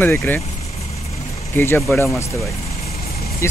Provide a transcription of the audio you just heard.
देख रहे हैं केजीएफ बड़ा मस्त है भाई।